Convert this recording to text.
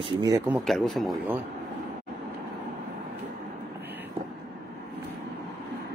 Sí, mire como que algo se movió.